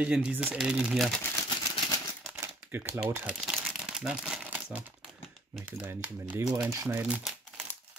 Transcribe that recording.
Dieses Alien hier geklaut hat. Na, so. Ich möchte da ja nicht in mein Lego reinschneiden.